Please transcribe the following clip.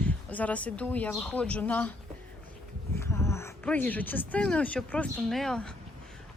Зараз іду, я виходжу на проїжджу частину, щоб просто не